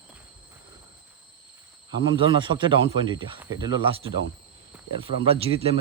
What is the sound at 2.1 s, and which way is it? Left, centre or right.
Speech, centre.